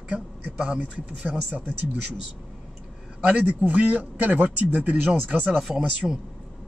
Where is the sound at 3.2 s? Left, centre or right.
Right.